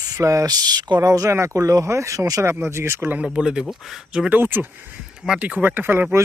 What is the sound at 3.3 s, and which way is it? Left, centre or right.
Speech, centre.